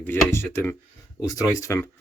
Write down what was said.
Widzieliście, tym ustrojstwem.